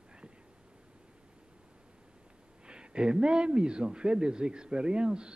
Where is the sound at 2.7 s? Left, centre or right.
Right.